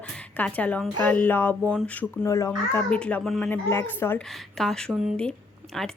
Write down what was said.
কাঁচা লঙ্কা, লবণ, শুকনো লঙ্কা, বিট লবণ মানে ব্ল্যাক সল্ট, কাসুন্দি আর।